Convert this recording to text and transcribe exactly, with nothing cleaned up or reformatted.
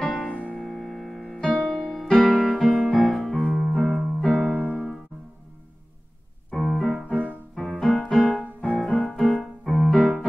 (no speech)